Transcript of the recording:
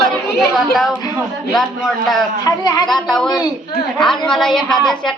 गातावर गाठ मोडला गातावर. आज मला एकादश.